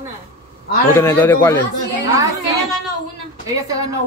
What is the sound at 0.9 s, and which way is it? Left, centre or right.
Cattle, centre.